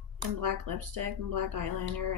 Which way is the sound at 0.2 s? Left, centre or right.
Right.